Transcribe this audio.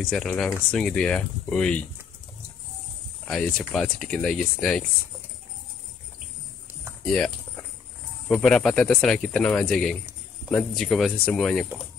Secara langsung gitu ya. Woi. Ayo cepat sedikit lagi, snacks. Ya. Beberapa tetes lagi, tenang aja, geng. Nanti juga basah semuanya kok.